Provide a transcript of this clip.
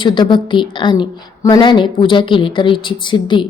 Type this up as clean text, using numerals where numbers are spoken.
शुद्ध भक्ती आणि मनाने पूजा केली तर इच्छित सिद्धी.